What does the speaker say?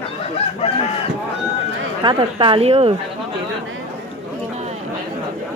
Qab tas tas li.